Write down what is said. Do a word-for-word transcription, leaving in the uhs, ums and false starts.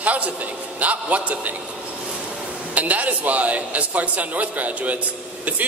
How to think, not what to think. And that is why, as Clarkstown North graduates, the future